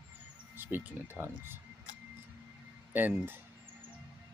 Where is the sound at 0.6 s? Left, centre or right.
Right.